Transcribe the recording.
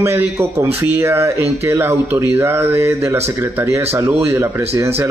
Médico confía en que las autoridades de la Secretaría de Salud y de la Presidencia de